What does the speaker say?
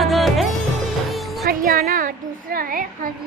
हरियाणा, दूसरा है।